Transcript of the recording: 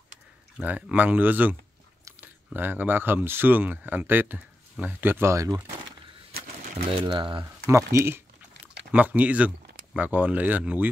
Đấy, măng nứa rừng. Đấy, các bác hầm xương ăn Tết này, tuyệt vời luôn. Còn đây là mọc nhĩ rừng, bà con lấy ở núi.